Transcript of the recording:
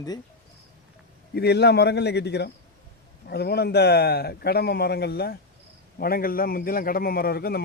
இது எல்லா மரங்களையும் கட்டிக்கிறோம். அதுபோல் இந்த கடமை மரங்களில் வனங்களில் முந்தியெல்லாம் கடமை மரம் இருக்கும். இந்த.